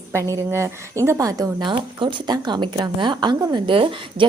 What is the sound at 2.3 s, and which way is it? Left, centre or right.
A woman's voice, right.